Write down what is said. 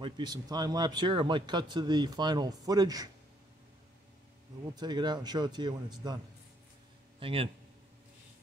Might be some time lapse here. I might cut to the final footage. But we'll take it out and show it to you when it's done. Hang in.